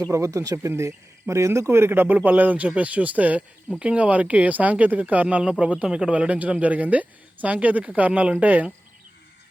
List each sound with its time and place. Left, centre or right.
0.1 s speech: right